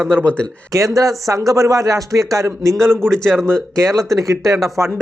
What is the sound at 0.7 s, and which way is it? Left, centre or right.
Speech, right.